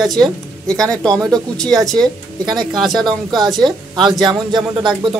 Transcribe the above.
আছে, এখানে টমেটো কুচি আছে, এখানে কাঁচা লঙ্কা আছে, আর যেমন যেমনটা লাগবে।